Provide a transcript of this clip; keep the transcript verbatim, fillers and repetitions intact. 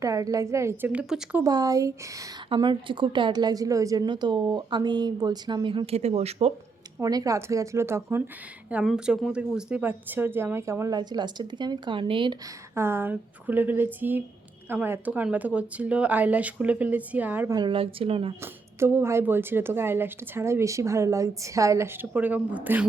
Tired লাগছিলো। আর হচ্ছে আমাদের পুচকু ভাই, আমার খুব টায়ার্ড লাগছিলো ওই জন্য তো আমি বলছিলাম আমি এখন খেতে বসবো। অনেক রাত হয়ে গেছিলো তখন। আমার চোখ মুখ থেকে বুঝতেই পারছো যে আমার কেমন লাগছে। লাস্টের দিকে আমি কানের খুলে ফেলেছি, আমার এত কান ব্যথা করছিলো, আইল্যাশ খুলে ফেলেছি, আর ভালো লাগছিলো না। তবু ভাই বলছিল তোকে আইল্যাশটা ছাড়াই বেশি ভালো লাগছে, আইল্যাশটা পরে কেমন ভূতের।